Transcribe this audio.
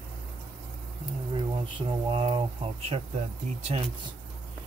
Every once in a while, I'll check that detent.